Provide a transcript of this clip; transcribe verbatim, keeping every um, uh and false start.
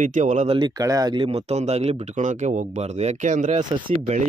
ರೀತಿಯ ಹೊಲದಲ್ಲಿ ಕಳೆ ಆಗಲಿ ಮತ್ತೊಂದಾಗಲಿ ಬಿಟ್ಕೊಳಕ್ಕೆ ಹೋಗಬಾರ್ದು. ಯಾಕೆ ಅಂದರೆ ಸಸಿ ಬೆಳೆ.